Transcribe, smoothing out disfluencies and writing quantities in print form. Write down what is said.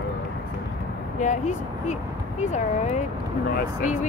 Yeah, he's all right.